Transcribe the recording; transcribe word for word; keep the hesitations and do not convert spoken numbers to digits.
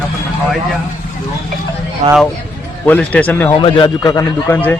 આ પોલીસ સ્ટેશનની હોમે જ રાજુ કાકાની દુકાન છે.